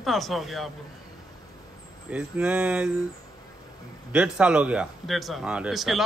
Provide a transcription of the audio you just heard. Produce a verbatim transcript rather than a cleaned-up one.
कितना अरसा हो गया आपको? इसने डेढ़ साल हो गया। डेढ़ साल। इसके हाँ, डेढ़ साल।